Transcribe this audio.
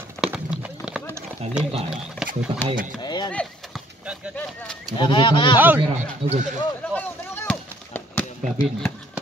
Talimbay. To Takayo. Ayan. Nakuha ni Gonzales. Tumira. No good. Gavin.